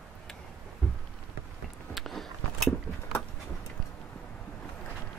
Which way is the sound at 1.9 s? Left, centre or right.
Centre.